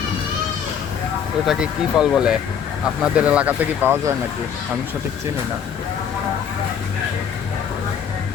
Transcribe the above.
এটাকে কি ফল বলে? আপনাদের এলাকাতে কি পাওয়া যায় নাকি? আমি সঠিক চিনি না।